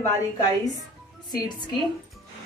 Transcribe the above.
बारी guys seeds की।